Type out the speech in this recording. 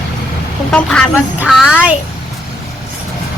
ผมต้องผ่านวันสุดท้าย